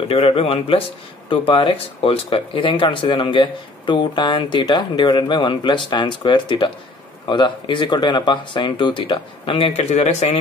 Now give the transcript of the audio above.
Divided by one plus two power x whole square. ಇದು ಹೆಂಗೆ ಕಾಣಿಸ್ತಿದೆ ನಮಗೆ? Two tan theta divided by one plus tan square theta, ಹೌದಾ? Is equal to ಏನಪ್ಪ? Sine two theta. ನಮ್ಗೆ ಏನು ಕೇಳ್ತಿದ್ದಾರೆ? ಸೈನ್.